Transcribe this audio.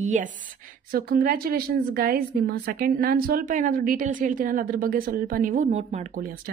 Yes, so congratulations guys. ನಿಮ್ಮ second, ನಾನು ಸ್ವಲ್ಪ ಏನಾದರೂ ಡೀಟೇಲ್ಸ್ ಹೇಳ್ತೀನಲ್ಲ, ಅದ್ರ ಬಗ್ಗೆ ಸ್ವಲ್ಪ ನೀವು ನೋಟ್ ಮಾಡ್ಕೊಳ್ಳಿ ಅಷ್ಟೇ.